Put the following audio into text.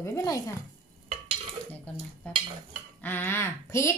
ไม่เป็นไรค่ะ เดี๋ยวก่อนนะแป๊บนึง พริก